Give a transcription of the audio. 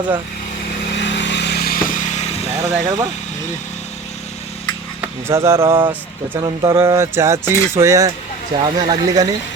तयारच आहे का बा? उसाचा रस, त्याच्यानंतर चहाची सोय आहे. चहा म्या लागली का नाही?